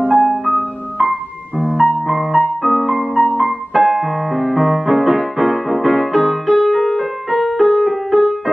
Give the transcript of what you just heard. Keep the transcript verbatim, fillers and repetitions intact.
(no speech)